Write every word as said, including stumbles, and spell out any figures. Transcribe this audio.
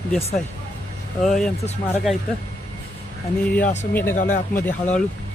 देसाई अ, यांचं स्मारक आहे इथं आणि असं मी निघालो आहे आतमध्ये हळूहळू.